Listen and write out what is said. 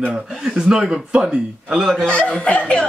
It's not even funny. I look like a